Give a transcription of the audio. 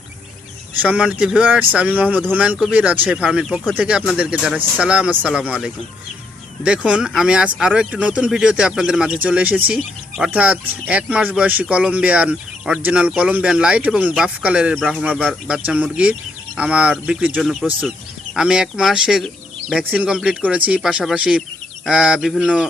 সম্মানিত ভিউয়ার্স, আমি মোহাম্মদ হুমায়ুন কবির, রাজশাহী ফার্মের পক্ষ থেকে আপনাদেরকে জানাচ্ছি সালাম, আসসালামু আলাইকুম। দেখুন, আমি আজ আরও একটি নতুন ভিডিওতে আপনাদের মাঝে চলে এসেছি। অর্থাৎ 1 মাস বয়সী Colombian, original Colombian light এবং বাফ কালারের ব্রাহ্মা বাচ্চা মুরগি আমার বিক্রির জন্য প্রস্তুত। আমি 1 মাসে ভ্যাকসিন কমপ্লিট করেছি, পাশাপাশি বিভিন্ন।